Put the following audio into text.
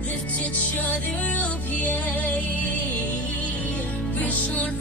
Lift each other up, yeah. Reach on.